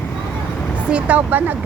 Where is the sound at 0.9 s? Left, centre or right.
Centre.